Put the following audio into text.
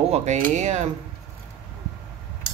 Vào cái.